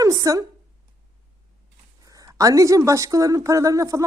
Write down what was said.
Mısın? Anneciğim, başkalarının paralarına falan.